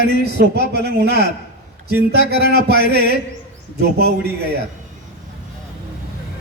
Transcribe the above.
आणि सोफा पलंग उन्हात, चिंता कराना पायरे, झोपा उडी गयात.